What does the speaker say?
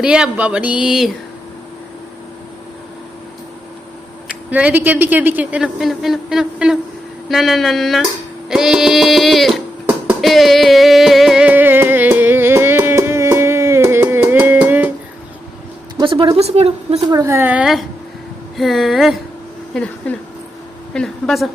রে বাবারি, না এদিকে এদিকে এদিকে, এনো এনো এনো এনো এনো, না না না না না, এ এ বসে পড়ো বসে পড়ো বসে পড়ো, হ্যাঁ হ্যাঁ, এনো এনো এনো বাসো।